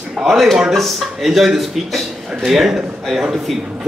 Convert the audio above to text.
All I want is enjoy the speech. At the end, I have to feel.